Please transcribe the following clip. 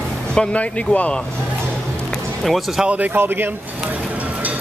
Fun night in Iguala. And what's this holiday called again?